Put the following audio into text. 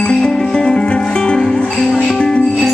(no speech)